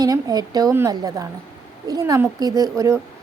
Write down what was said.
ഏറ്റവും നല്ലതാണ്. ഇനി നമുക്കിത് ഒരു